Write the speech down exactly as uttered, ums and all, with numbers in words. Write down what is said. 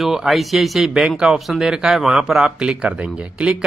जो आई सी आई सी आई बैंक का ऑप्शन दे रखा है वहां पर आप क्लिक कर देंगे। क्लिक।